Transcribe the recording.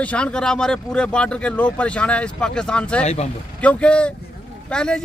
परेशान कर रहा है, हमारे पूरे बॉर्डर के लोग परेशान हैं इस पाकिस्तान से, क्योंकि पहले।